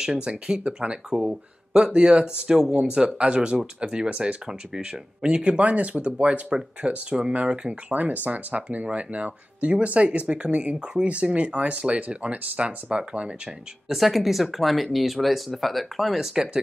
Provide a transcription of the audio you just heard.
And keep the planet cool, but the Earth still warms up as a result of the USA's contribution. When you combine this with the widespread cuts to American climate science happening right now, the USA is becoming increasingly isolated on its stance about climate change. The second piece of climate news relates to the fact that climate skeptic